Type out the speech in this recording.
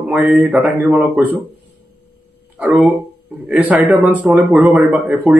মই এই ডাটাখিনি তোমালোকক কৈছোঁ। আৰু এই চাৰিটা ব্ৰাঞ্চ তোমালোকে পঢ়িব পাৰিবা এই 4।